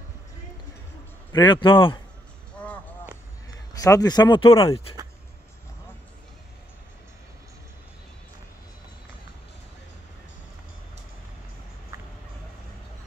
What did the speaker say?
Prijatno. Sad li samo to radite?